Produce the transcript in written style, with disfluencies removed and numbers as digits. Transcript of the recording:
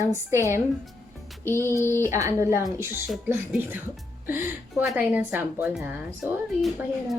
Ng stem, ano lang, isushoot lang dito. Kuha tayo ng sample ha. Sorry, pahirap.